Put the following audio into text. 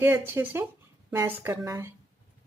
अच्छे से मैश करना है।